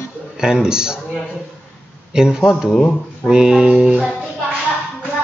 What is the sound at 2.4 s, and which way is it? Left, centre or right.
Music, centre.